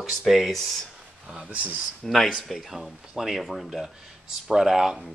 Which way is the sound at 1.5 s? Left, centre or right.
Right.